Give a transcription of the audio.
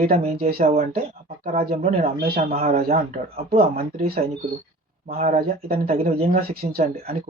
కిరీటం ఏం చేశావు అంటే, ఆ పక్క రాజ్యంలో నేను అమ్మేశాను మహారాజా అంటాడు. అప్పుడు ఆ మంత్రి సైనికులు, మహారాజా ఇతన్ని తగిన విధంగా శిక్షించండి అని.